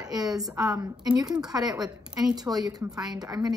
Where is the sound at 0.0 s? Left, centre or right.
Centre.